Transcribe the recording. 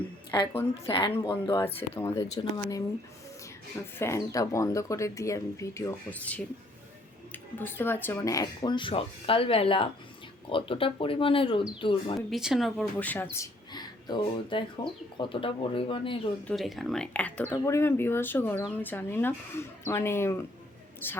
এখন ফ্যান বন্ধ আছে তোমাদের জন্য, মানে আমি ফ্যানটা বন্ধ করে দিয়ে আমি ভিডিও করছি, বুঝতে পারছো? মানে এখন সকালবেলা কতটা পরিমাণে রোদ্দুর, মানে বিছানার উপর বসে আছি, তো দেখো কতটা পরিমাণে রোদ্দুর এখানে, মানে এতটা পরিমাণ বীভৎস গরম, আমি জানি না মানে।